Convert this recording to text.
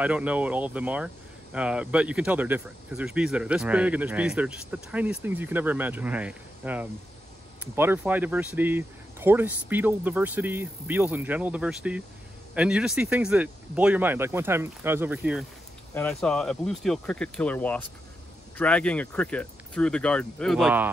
I don't know what all of them are, but you can tell they're different because there's bees that are this big and there's bees that are just the tiniest things you can ever imagine. Butterfly diversity, tortoise beetle diversity, beetles in general diversity. And you just see things that blow your mind. Like one time I was over here and I saw a blue steel cricket killer wasp dragging a cricket through the garden. It was like